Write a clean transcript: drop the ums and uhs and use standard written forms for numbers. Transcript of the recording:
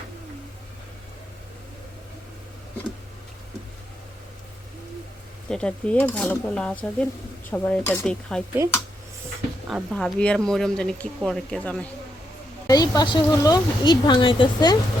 এটা দিয়ে ভালো করে লাড়াচাড়া দিয়ে সবার এটা দিয়ে খাইতে। আর ভাবি আর মরিয়ম জানি কি করে কে জানে। এই পাশে হলো ইট ভাঙাইতেছে।